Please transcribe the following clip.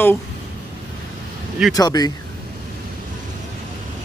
You tubby.